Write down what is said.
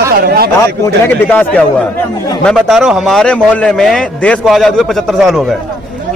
आप पूछ रहे हैं कि विकास क्या हुआ है, मैं बता रहा हूँ हमारे मोहल्ले में देश को आजाद हुए 75 साल हो गए।